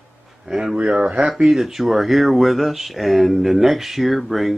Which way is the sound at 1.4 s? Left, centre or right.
Centre.